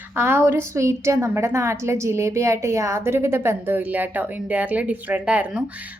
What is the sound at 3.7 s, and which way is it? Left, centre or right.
A woman's voice, right.